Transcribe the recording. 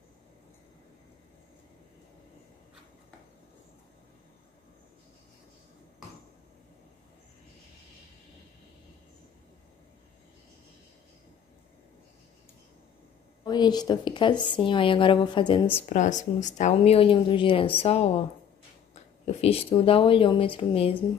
Bom, gente, então fica assim, ó. E agora eu vou fazer nos próximos, tá? O miolinho do girassol, ó. Eu fiz tudo ao olhômetro mesmo.